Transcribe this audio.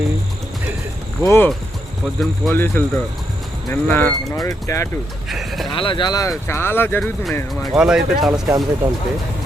ఓ పొద్దున్న పోలీసులతో, నిన్న మనోడు టాటూ, చాలా చాలా చాలా జరుగుతున్నాయి మాకు. గోవాలో అయితే చాలా స్కామ్స్ అయితే ఉంటాయి.